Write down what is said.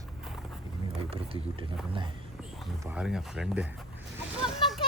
இன்னும் வைப்பரை தூக்கி விட்டு என்ன பண்ணேன், இங்கே பாருங்கள் ஃப்ரெண்டு.